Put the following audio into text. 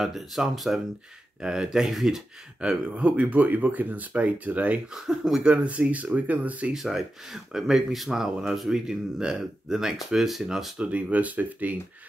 Psalm 7, David, I hope you brought your bucket and spade today. We're going to the seaside. It made me smile when I was reading the next verse in our study, verse 15.